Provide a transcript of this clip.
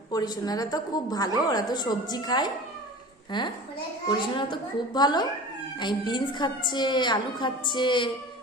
পরিসোনারা তো খুব ভালো, ওরা তো সবজি খায়। হ্যাঁ, পরিসোনারা তো খুব ভালো। এই বিনস খাচ্ছে, আলু খাচ্ছে।